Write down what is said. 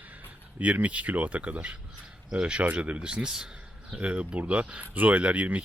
22 kW'a kadar şarj edebilirsiniz. Burada Zoe'ler 22.